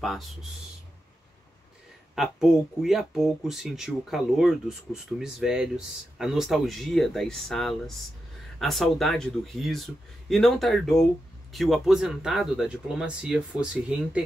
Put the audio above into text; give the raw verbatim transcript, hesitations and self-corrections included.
Passos. A pouco e a pouco sentiu o calor dos costumes velhos, a nostalgia das salas, a saudade do riso, e não tardou que o aposentado da diplomacia fosse reintegrado.